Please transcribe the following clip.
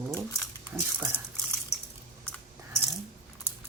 한 숟가락.